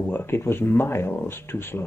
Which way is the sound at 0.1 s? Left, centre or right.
Left.